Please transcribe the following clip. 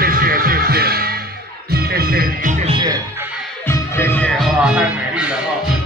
谢谢谢谢，谢谢你，谢谢，谢谢，哇，太美丽了哦。